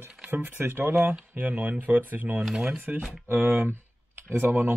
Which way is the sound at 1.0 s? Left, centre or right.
Right.